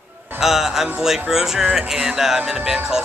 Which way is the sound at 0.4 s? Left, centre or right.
Centre.